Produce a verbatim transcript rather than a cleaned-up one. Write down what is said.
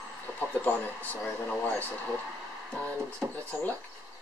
I'll pop the bonnet, sorry, I don't know why I said hood. And let's have a look.